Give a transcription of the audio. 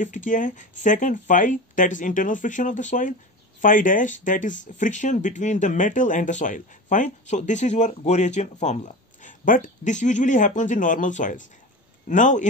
Lift kiya hai. Second, phi, that is internal friction of the soil. Phi dash, that is friction between the metal and the soil. Fine. So this is your Goryachev formula. But this usually happens in normal soils. Now